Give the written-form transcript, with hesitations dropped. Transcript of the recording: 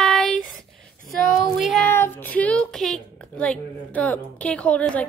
Guys, so we have two cake, like the cake holders like.